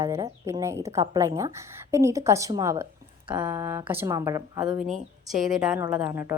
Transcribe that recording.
അതിൽ. പിന്നെ ഇത് കപ്ലങ്ങ, പിന്നെ ഇത് കശുമാവ്, കശുമാമ്പഴം, അതും ഇനി ചെയ്തിടാനുള്ളതാണ് കേട്ടോ.